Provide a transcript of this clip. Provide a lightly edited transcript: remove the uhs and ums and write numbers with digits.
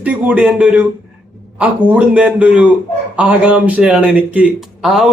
കൂടിയതിന്റെ ഒരു ആ കൂടുന്നതിന്റെ ഒരു ആകാംക്ഷയാണ് എനിക്ക്. ആ.